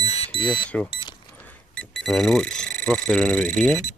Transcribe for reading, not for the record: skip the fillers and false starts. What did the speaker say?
This here, so, and I know it's roughly around about here.